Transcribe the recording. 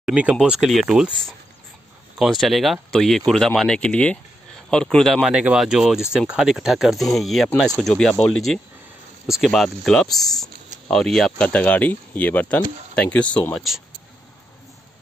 Vermi compost के लिए tools कौन सा चलेगा, तो ये कुर्दा मारने के लिए, और कुर्दा मारने के बाद जो जिससे हम खाद इकट्ठा करते हैं ये अपना, इसको जो भी आप बोल लीजिए। उसके बाद ग्लव्स और ये आपका तगाड़ी, ये बर्तन। Thank you so much.